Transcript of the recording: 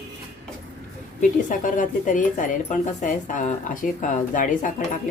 पिठी साखर घातली तरीही चालेल, पण कसं आहे, अशी जाडी साखर टाकली.